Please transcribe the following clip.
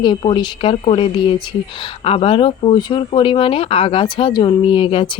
পরিষ্কার করে দিয়েছি, আবারও প্রচুর পরিমাণে আগাছা জন্মিয়ে গেছে।